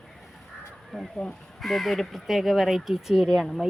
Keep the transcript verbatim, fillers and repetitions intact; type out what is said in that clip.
അപ്പോൾ ഇതൊരു പ്രത്യേക വെറൈറ്റി ചീരയാണ്.